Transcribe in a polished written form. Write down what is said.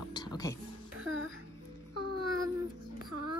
Okay. P.